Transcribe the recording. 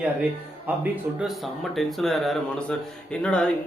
அப்படின்னு சொல்லிட்டு செம்ம டென்ஷன் ஆயிடுறாரு மனுஷன். என்னடா.